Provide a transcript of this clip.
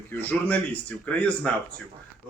Журналістів, краєзнавців.